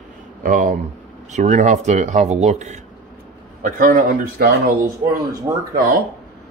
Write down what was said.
So we're gonna have to have a look. I kind of understand how those oilers work now.